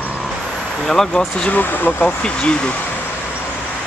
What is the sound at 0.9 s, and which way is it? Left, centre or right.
Speech, centre.